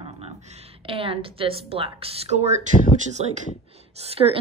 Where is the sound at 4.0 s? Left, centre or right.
Right.